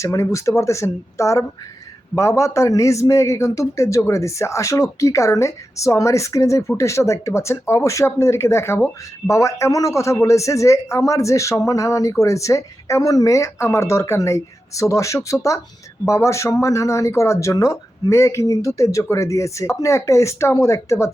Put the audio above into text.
মানে বুঝতে পারতেছেন, তার বাবা তার নিজ মেয়েকে কিন্তু ত্যায্য করে দিচ্ছে। আসলে কি কারণে? সো আমার স্ক্রিনে যে ফুটেজটা দেখতে পাচ্ছেন, অবশ্যই আপনাদেরকে দেখাবো। বাবা এমনও কথা বলেছে যে আমার যে সম্মান হানাহানি করেছে এমন মেয়ে আমার দরকার নেই। সো দর্শক শ্রোতা, বাবার সম্মান হানাহানি করার জন্য মেয়েকে কিন্তু ত্যায্য করে দিয়েছে। আপনি একটা স্টামও দেখতে পাচ্ছেন।